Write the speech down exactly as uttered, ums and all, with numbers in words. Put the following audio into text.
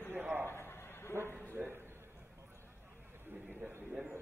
Gérard Daupicet, qui était quatrième.